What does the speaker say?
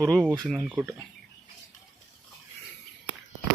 పురుగు పూసింది అనుకుంటా.